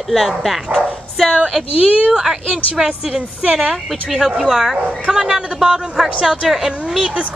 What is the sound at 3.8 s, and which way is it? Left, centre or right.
A woman's voice, centre.